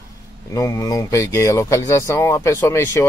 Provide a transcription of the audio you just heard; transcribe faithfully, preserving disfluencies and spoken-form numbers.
Não, não peguei a localização, a pessoa mexeu.